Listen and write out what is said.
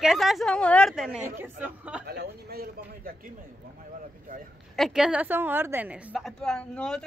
Que esas son órdenes. A la 1:30 lo vamos a ir de aquí, me dijo. Vamos a llevar la picha allá. Es que esas son órdenes. Nosotros.